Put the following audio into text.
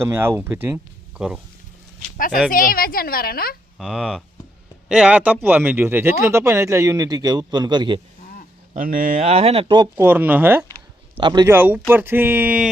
તમે આવું ફિટિંગ કરો. પાછા સે વજન વાળા નો. હા, એ આ તપવા માંડ્યું છે. જેટલું તપે ને એટલા યુનિટી કે ઉત્પન્ન કરીએ. અને આ હે ને ટોપ કોર્ન હે આપણે જો આ ઉપરથી.